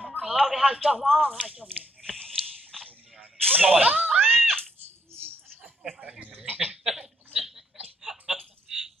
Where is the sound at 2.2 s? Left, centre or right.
Centre.